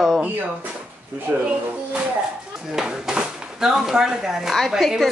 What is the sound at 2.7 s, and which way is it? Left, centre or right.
Speech, centre.